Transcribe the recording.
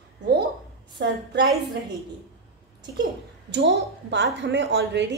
वो सरप्राइज रहेगी, ठीक है। जो बात हमें ऑलरेडी